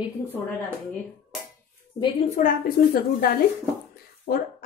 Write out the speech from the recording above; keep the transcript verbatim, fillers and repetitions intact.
Baking soda डालेंगे। Baking soda आप इसमें ज़रूर डालें। और।